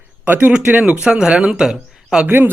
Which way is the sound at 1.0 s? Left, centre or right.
Centre.